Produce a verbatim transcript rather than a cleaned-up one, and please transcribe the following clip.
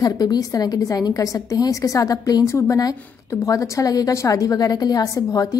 घर पे भी इस तरह की डिज़ाइनिंग कर सकते हैं। इसके साथ आप प्लेन सूट बनाएं तो बहुत अच्छा लगेगा, शादी वगैरह के लिहाज से बहुत ही।